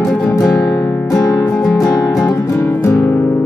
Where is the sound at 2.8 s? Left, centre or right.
Left.